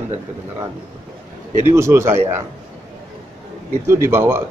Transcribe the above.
Dan kedengaran. Jadi usul saya itu dibawa.